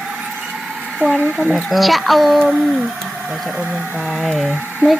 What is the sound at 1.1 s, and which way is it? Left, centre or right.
Speech, right.